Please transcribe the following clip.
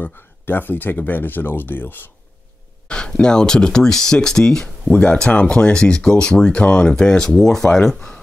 Definitely take advantage of those deals. Now to the 360, we got Tom Clancy's Ghost Recon Advanced Warfighter.